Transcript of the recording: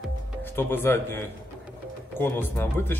Чтобы задний конус нам вытащить,